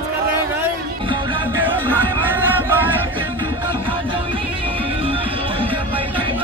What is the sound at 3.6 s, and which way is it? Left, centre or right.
Music, centre.